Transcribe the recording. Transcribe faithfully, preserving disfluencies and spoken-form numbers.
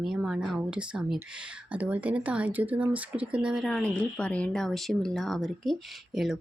സമയമാണ് ആ ഒരു സമയം. അതുപോലെ തന്നെ തഹജ്ജുദ് നമസ്കരിക്കുന്നവരാണെങ്കിൽ പറയേണ്ട ആവശ്യമില്ല, അവർക്ക് എളുപ്പം.